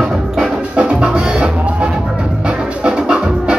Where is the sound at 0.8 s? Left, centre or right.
Centre.